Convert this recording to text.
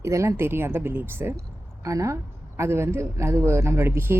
இதெல்லாம் தெரியும் அந்த பிலீஃப்ஸு. ஆனால் அது வந்து அது நம்மளோட.